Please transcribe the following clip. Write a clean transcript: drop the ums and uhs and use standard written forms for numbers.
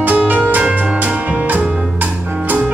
(no speech)